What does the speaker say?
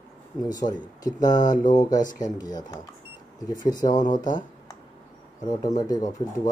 Sorry कितना लोगों का स्कैन किया था। देखिए फिर से ऑन होता है और ऑटोमेटिक, और फिर दोबारा।